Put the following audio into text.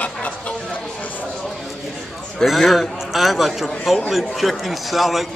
I have a Chipotle chicken salad.